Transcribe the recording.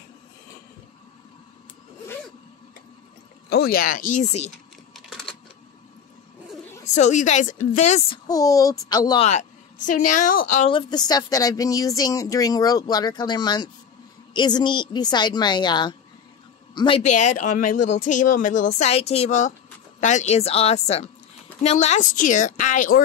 Oh yeah, easy. So you guys, this holds a lot. So now all of the stuff that I've been using during World Watercolor Month is neat beside my bed on my little table, my little side table. That is awesome. Now last year I ordered